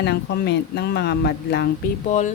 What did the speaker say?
Ng comment ng mga madlang people.